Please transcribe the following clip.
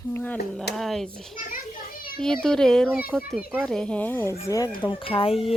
আল্লাহ, এই যে ইঁদুরে এরম ক্ষতি করে। হ্যাঁ, এই যে একদম খাইয়ে।